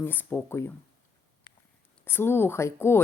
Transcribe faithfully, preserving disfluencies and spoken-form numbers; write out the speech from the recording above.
Спокою. Слухай, Колю.